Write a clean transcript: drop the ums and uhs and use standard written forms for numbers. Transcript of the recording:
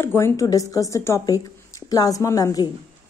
Going to discuss the topic plasma membrane.